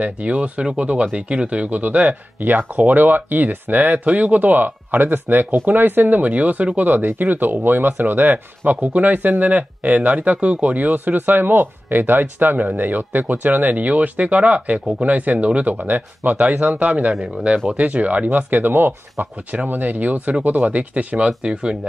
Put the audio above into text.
利用することができるということで、いや、これはいいですね。ということは、あれですね、国内線でも利用することができると思いますので、まあ、国内線でね、成田空港を利用する際も、第一ターミナルね、寄ってこちらね、利用してから、国内線乗るとかね、まあ、第3ターミナルにもね、ボテジュありますけども、まあ、こちらもね、利用することができてしまうっていう風にな